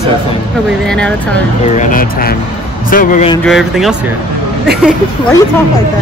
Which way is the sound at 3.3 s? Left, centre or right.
Centre.